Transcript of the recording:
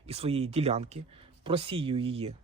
Із своєї ділянки, просію її.